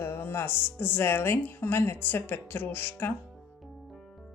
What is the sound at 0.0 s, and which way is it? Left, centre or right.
Speech, left.